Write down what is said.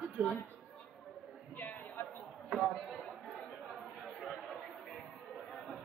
You doing?